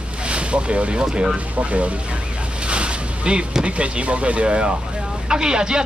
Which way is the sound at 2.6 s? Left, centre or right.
Right.